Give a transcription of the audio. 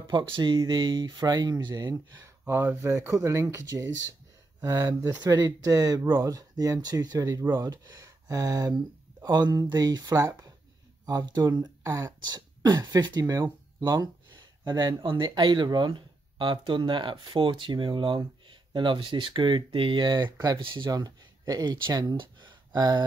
Epoxy the frames in, I've cut the linkages, the threaded rod, the M2 threaded rod, on the flap I've done at 50mm long, and then on the aileron I've done that at 40mm long, then obviously screwed the clevises on at each end.